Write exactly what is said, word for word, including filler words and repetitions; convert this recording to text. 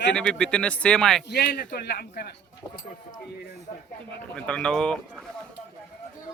तिने बी भीतीने सेम आहे. यायला तो लांब करा. मित्रांनो.